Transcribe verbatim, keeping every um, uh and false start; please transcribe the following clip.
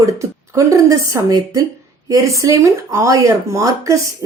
கொடுத்து கொண்டிருந்த சமயத்தில் எருசலேமின் ஆயர் மார்க்கஸ்.